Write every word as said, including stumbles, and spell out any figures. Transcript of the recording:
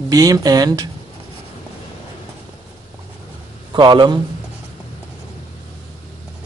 Beam and column.